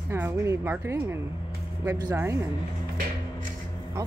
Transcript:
We need marketing and web design and all.